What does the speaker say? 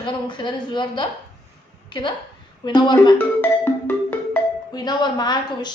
من خلال الزرار ده كده، وينور معاكم.